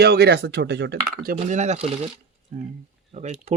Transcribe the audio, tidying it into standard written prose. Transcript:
वगैरे असतात छोट्या छोट्या, त्याच्यामध्ये नाही दाखवलं तर. बघा एक.